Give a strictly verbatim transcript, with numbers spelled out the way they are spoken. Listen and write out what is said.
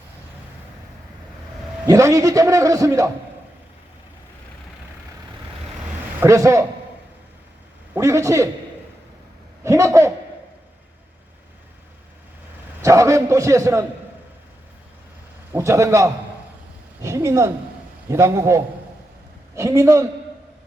여당이기 때문에 그렇습니다. 그래서 우리 같이 힘없고 작은 도시에서는 웃자든가 힘 있는 여당 후보, 힘 있는.